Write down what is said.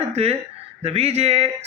அடுத்து இந்த விஜே.